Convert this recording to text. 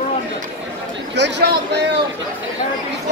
Good job, Leo.